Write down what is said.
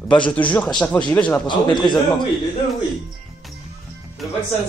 Bah je te jure qu'à chaque fois que j'y vais, j'ai l'impression que les prix augmentent. Oui, les deux, oui. Le vaccin.